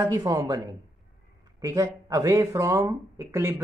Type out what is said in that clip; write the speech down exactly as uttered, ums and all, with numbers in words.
की फॉर्म बनेगी, ठीक है, अवे फ्रॉम।